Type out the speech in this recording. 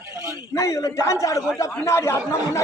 என்ன இதுல டான்ஸ் ஆட போட்டா பின்னாடி ஆடணும், முன்னாடி.